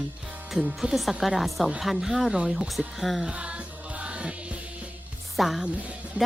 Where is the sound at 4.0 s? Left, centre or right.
Right.